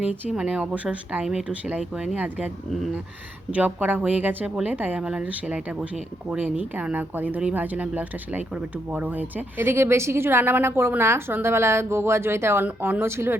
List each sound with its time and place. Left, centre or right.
0.3 s speech: centre
3.5 s speech: right
4.9 s speech: centre
9.6 s a woman's voice: right